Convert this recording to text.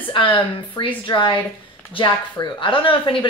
Freeze-dried jackfruit. I don't know if anybody